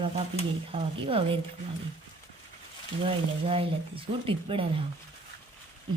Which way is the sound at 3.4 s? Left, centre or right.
Right.